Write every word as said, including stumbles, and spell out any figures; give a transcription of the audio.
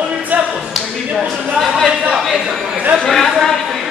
Cepos. Nipples are not made up.